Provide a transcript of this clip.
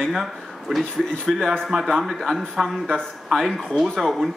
Menge. Und ich will erst mal damit anfangen, dass ein großer